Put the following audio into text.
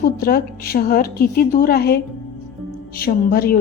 पुत्र शहर किती दूर आहे? 100.